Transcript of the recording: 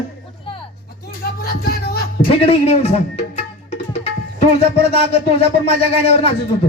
इकडे इकडे येऊन सांग. तुळजापुरात अगं तुळजापूर माझ्या गाण्यावर नाचत होतो.